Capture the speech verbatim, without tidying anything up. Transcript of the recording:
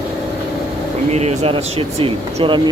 Поміряю зараз ще цим. Вчора.